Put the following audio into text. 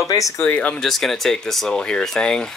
So basically, I'm just gonna take this little here thing.